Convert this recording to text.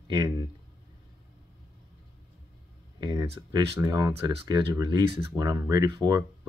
And it's officially on to the scheduled releases, what I'm ready for.